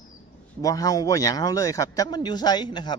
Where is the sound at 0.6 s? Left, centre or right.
Centre.